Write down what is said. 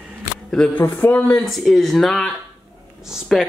The performance is not spectacular.